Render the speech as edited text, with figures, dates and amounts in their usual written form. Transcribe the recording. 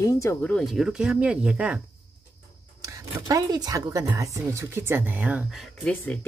개인적으로 이제 이렇게 하면 얘가 빨리 자구가 나왔으면 좋겠잖아요. 그랬을 때.